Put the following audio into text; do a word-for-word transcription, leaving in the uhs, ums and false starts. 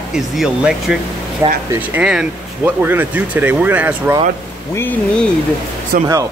Is the electric catfish. And what we're gonna do today, we're gonna ask Rod, we need some help.